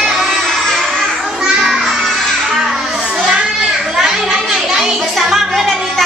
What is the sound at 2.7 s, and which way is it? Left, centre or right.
Children playing, centre.